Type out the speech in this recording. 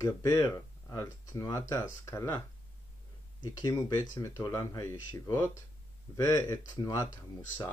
להתגבר על תנועת ההשכלה, הקימו בעצם את עולם הישיבות ואת תנועת המוסר.